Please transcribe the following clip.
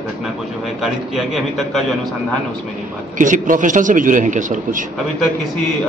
घटना को जो है कारित किया गया। अभी तक का जो अनुसंधान है उसमें ये बात है। किसी प्रोफेशनल से भी जुड़े हैं क्या सर कुछ? अभी तक किसी